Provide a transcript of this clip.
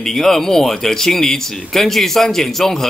02摩尔的氢离子。根据酸碱中和。